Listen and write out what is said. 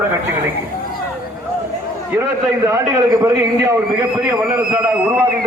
கட்சிகளுக்கு 25 ஆண்டுகளுக்கு பிறகு இந்தியா ஒரு மிகப்பெரிய வல்லரசு நாடாக உருவாகின்ற.